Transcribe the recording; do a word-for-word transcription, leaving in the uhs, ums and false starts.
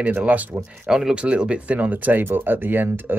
In the last one, it only looks a little bit thin on the table at the end.